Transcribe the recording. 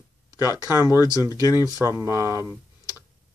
Got kind words in the beginning from